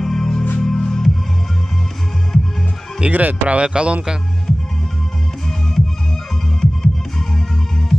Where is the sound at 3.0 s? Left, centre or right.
Right.